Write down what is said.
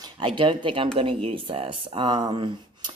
I don't think I'm going to use this.